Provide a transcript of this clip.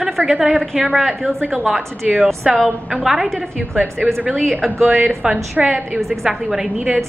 Kind of forget that I have a camera. It feels like a lot to do. So I'm glad I did a few clips. It was a really a good, fun trip. It was exactly what I needed.